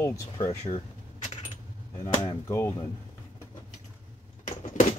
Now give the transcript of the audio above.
Holds pressure, then I am golden.